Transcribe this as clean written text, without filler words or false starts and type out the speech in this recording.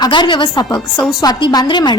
आगार व्यवस्थापक सौ स्वाती बांद्रे मॅडम.